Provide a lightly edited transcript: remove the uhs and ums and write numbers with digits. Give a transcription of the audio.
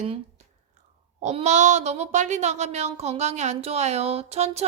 엄마, 너무 빨리 나가면 건강에 안 좋아요. 천천히.